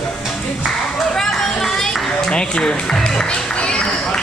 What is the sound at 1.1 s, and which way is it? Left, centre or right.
Run, centre.